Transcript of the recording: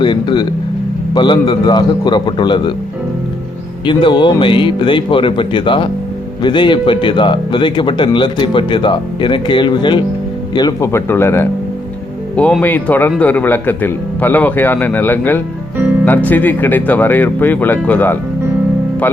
என்று பலன் தந்ததாக கூறப்பட்டுள்ளது. இந்த உவமை விதைப்பவரை பற்றியதா, விதையை பற்றியதா, விதைக்கப்பட்ட நிலத்தை பற்றியதா என கேள்விகள் எழுப்பப்பட்டுள்ளன. உவமை தொடர்ந்து ஒரு விளக்கத்தில் பல வகையான நிலங்கள் நற்செய்தி கிடைத்த வரவேற்பை விளக்குவதால் பல